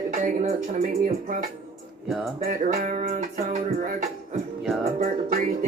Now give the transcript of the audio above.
Bagging up, trying to make me a profit. Yeah. Back around town with a rocket. Yeah. I burnt the bridge.